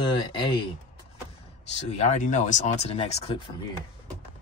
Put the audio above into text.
Hey, shoot, you already know it's on to the next clip from here.